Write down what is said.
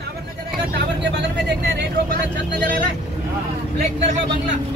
Tower नजर आएगा, tower के बगल में देखना है, रेड रोप वाला छत नजर आ रहा है, ब्लैक कलर का बंगला।